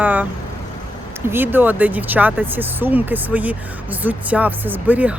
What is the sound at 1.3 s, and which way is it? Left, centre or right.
Speech, centre.